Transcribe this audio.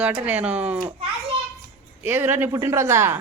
అంటే నేను ఏ ఈరోజు నీ పుట్టినరోజా?